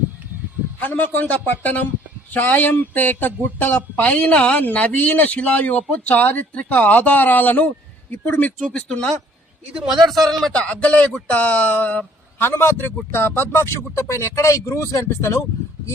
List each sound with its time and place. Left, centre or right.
0.8 s speech: left
8.7 s speech: centre
10.1 s speech: centre
10.5 s speech: centre
12.4 s a man's voice: left